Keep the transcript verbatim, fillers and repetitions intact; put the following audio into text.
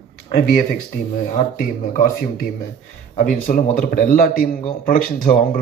V F X team, art team, costume team அப்படின்னு சொல்ல முதற்பட்ட எல்லா டீமுக்கும், ப்ரொடக்ஷன்ஸும் அவங்க.